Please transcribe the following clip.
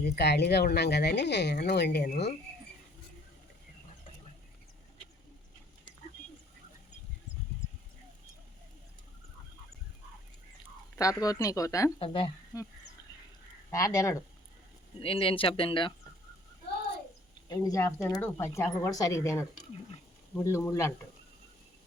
ఇది ఖాళీగా ఉన్నాం కదని అన్నం వండాను. తాత కోట నీ కోట? అబ్బా, తాత తినడు. ఏంటి చెప్పండి? ఎండు చేప తినడు, పచ్చి చేపలు కూడా సరిగ్గా తినడు. ముళ్ళు ముళ్ళు అంటాడు.